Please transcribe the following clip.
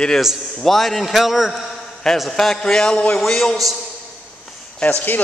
It is white in color, has the factory alloy wheels, has keyless.